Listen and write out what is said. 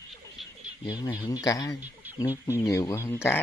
Dưỡng này hứng cá, nước nhiều quá hứng cá.